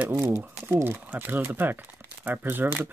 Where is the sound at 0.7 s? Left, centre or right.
Right.